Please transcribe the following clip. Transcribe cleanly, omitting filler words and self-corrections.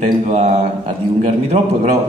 Tendo a dilungarmi troppo, però.